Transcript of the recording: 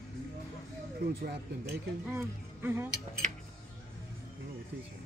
Prunes wrapped in bacon. I don't know what these are.